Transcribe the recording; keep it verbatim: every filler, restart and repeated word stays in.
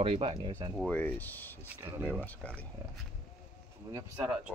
Ori, Pak, ini wisan. Wis, istimewa sekali. Bumbunya besar, Pak.